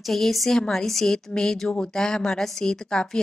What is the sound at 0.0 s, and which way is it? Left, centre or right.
A woman's voice, centre.